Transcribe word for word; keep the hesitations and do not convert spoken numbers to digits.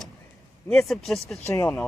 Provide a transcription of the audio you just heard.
Nie jestem przyzwyczajony.